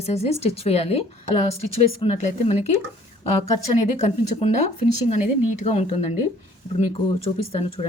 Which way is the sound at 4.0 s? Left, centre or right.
Left.